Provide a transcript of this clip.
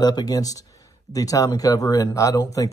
Up against the timing cover, and I don't think